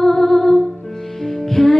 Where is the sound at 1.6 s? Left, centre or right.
Left.